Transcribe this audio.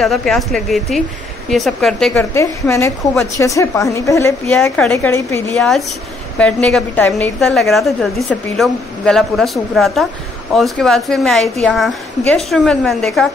ज़्यादा प्यास लग गई थी ये सब करते करते। मैंने खूब अच्छे से पानी पहले पिया है, खड़े खड़े ही पी लिया। आज बैठने का भी टाइम नहीं था, लग रहा था जल्दी से पी लो, गला पूरा सूख रहा था। और उसके बाद फिर मैं आई थी यहाँ गेस्ट रूम में, मैंने देखा।